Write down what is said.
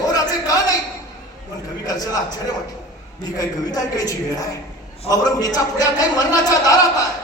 हो राजे, का नाही? पण कवी कलशाला आश्चर्य वाटलं, ही काही कविता ऐकायची वेळ आहे? औरंगजेबाच्या पुढ्यात आहे, मरणाच्या दारात आहे.